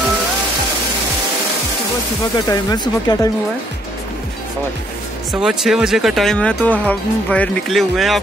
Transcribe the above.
सुबह सुबह का टाइम है। सुबह क्या टाइम हुआ है? 6:15 बजे का टाइम है। तो हम बाहर निकले हुए हैं।